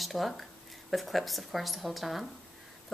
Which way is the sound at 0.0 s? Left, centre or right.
Centre.